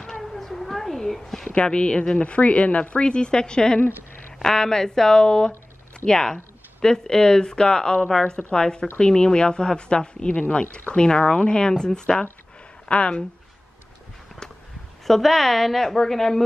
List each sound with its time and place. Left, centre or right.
0.2 s a sound: centre
1.5 s a woman's voice: left
15.0 s a woman's voice: centre